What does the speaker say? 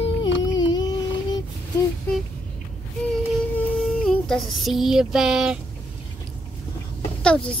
Does it see a bear? Does it